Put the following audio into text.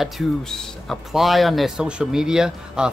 To apply on their social media.